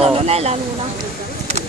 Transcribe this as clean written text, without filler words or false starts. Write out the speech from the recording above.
Non è la luna.